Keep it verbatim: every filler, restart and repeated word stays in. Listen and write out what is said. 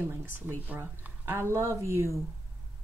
Feelings, Libra. I love you.